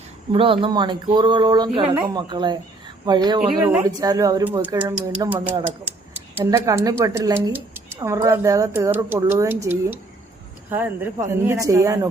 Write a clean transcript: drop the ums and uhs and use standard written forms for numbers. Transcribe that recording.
ഇവിടെ വന്ന് മണിക്കൂറുകളോളം കിടക്കും മക്കളെ. വഴിയെ വന്ന് ഓടിച്ചാലും അവർ പോയി കഴിയുമ്പോൾ വീണ്ടും വന്ന് കിടക്കും. എന്റെ കണ്ണിൽ പെട്ടില്ലെങ്കിൽ അവരുടെ ദേഹത്ത് ഏറ് കൊള്ളുകയും ചെയ്യും. എന്തൊരു എന്ത് ചെയ്യാൻ?